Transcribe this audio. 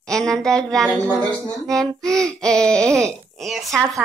Another grandfather's name? Safa.